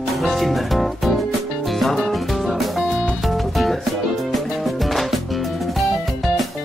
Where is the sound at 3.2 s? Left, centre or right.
Centre.